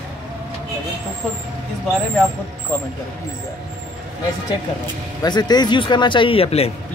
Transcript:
तो खुद इस बारे में आप खुद कमेंट करो प्लीज़ यार, मैं इसे चेक कर रहा हूँ। वैसे तेज़ यूज़ करना चाहिए या प्लेन?